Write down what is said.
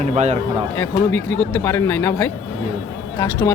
বাজার খারাপ। এখনো বিক্রি করতে পারেন নাই না ভাই? কাস্টমার।